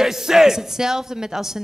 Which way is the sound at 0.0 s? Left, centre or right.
Centre.